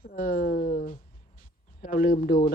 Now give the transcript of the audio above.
เออ เราลืมดู